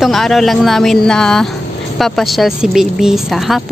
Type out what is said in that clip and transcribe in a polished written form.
Itong araw lang namin na papasyal si baby sa hapon.